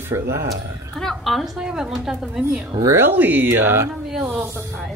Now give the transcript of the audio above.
For that. I don't honestly haven't looked at the menu. Really? I want to be a little surprised.